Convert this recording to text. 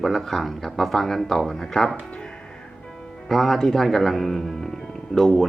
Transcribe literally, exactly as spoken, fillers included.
วัดระฆังครับมาฟังกันต่อนะครับ พระที่ท่านกำลัง ดู